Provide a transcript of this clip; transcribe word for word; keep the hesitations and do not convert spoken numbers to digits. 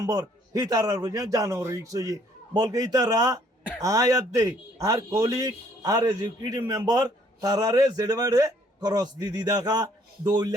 Member হিতারার বুঝে জানোর রিক্স হইয়ে বলকে ইতারা আয়াত দে আর কলিগ আর এক্সিকিউটিভ মেম্বার তারারে জেডবাড়ে খরচ দি দি দেখা দৌলা।